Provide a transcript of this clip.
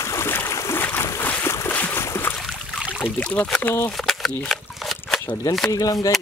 এই দেখতে পাচ্ছ শটগান পেয়ে গেলাম গাইস।